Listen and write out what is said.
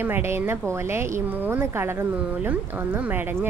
മെടയുന്ന പോലെ ഈ 3 കളർ നൂലും ഒന്ന് മെടഞ്ഞ്.